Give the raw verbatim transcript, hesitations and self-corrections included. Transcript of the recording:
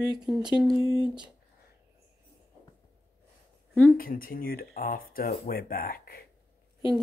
Continued. Hmm? Continued after we're back.